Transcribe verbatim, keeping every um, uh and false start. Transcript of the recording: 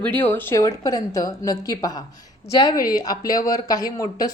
Video शेवटपर्यंत नक्की पहा. ज्यावेळी आपल्यावर काही मोठं.